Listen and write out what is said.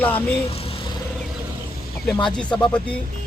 आम्ही आपले माजी सभापती.